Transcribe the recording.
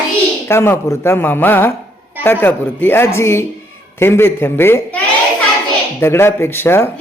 कामापुरता मामा, ताकापुरती आजी, थेंबे थेंबे दगडापेक्षा.